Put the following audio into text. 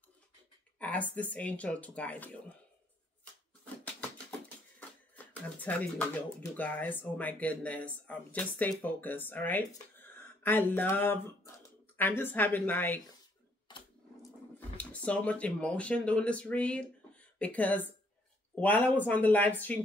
Ask this angel to guide you. I'm telling you, you guys, oh my goodness. Just stay focused, all right? I'm just having like so much emotion doing this read because while I was on the live stream